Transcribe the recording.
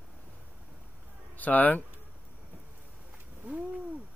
上。